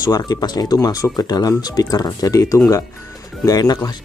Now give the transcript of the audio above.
Suara kipasnya itu masuk ke dalam speaker. Jadi itu nggak enak lah.